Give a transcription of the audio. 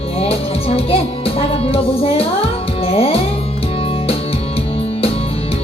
예, 같이 함께 따라 불러보세요. 네.